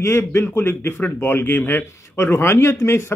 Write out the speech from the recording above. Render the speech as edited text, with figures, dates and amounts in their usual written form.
ये बिल्कुल एक different ball game है। और रूहानियत में।